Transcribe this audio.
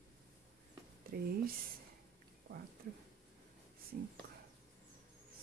3, 4, 5.